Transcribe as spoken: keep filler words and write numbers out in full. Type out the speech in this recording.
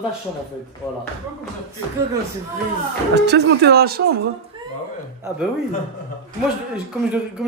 Ta chambre en fait, voilà. C'est quoi comme surprise? Ah, je te laisse monter dans la chambre. Bah ouais. Ah bah oui. Moi, je, comme je, comme